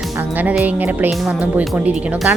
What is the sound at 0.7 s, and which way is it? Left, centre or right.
Speech, right.